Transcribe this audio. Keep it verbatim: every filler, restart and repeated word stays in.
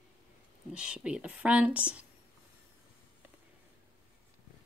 I'll show you the front.